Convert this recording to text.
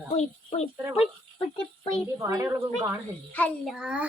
പാടെയുള്ളതൊന്നും കാണുന്നില്ല. ഹലോ.